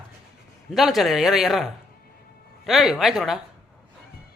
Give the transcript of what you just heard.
இந்தாலும் சரி, ஏற ஏற. டேய், வாய் திறடா.